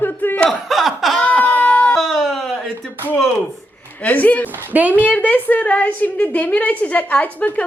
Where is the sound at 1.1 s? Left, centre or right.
Centre.